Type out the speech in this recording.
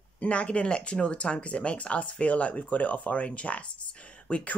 Nagging and lecturing all the time because it makes us feel like we've got it off our own chests. We